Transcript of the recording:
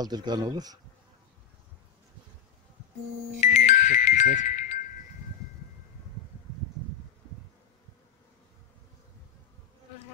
Saldırgan olur. Çok güzel.